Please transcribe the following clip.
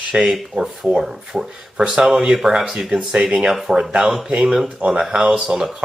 Shape, or form. For some of you, perhaps you've been saving up for a down payment on a house, on a car.